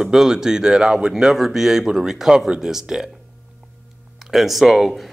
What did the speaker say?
Possibility that I would never be able to recover this debt. And so